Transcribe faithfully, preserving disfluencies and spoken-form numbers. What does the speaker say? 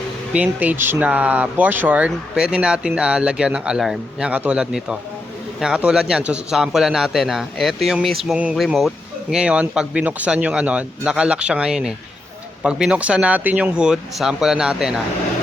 Vintage na Bosch horn, pwede natin uh, lagyan ng alarm. Yan, katulad nito. Yan, katulad niyan, so, sample natin ha. Ito yung mismong remote. Ngayon, pag binuksan yung ano, nakalock siya ngayon eh. Pag binuksan natin yung hood, sample natin ha.